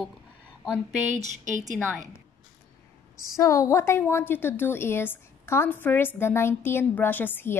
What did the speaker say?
On page 89. So what I want you to do is count first the 19 brushes here.